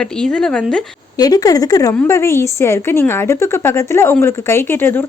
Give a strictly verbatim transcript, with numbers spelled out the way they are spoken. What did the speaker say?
But இதில் வந்து எடுக்கிறதுக்கு ரொம்பவே ஈஸியாக இருக்குது. நீங்கள் அடுப்புக்கு பக்கத்தில் உங்களுக்கு கை கெட்டுற தூரத்தில்.